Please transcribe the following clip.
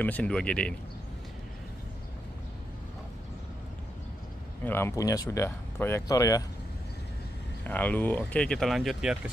Mesin 2GD ini. Ini lampunya sudah proyektor ya. Lalu oke, kita lanjut lihat ke